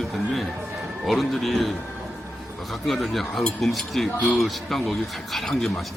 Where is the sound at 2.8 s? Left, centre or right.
Centre.